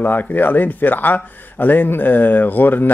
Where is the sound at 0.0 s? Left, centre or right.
Left.